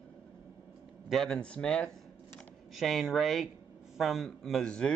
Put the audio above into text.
Devin Smith, Shane Rake from Mizzou.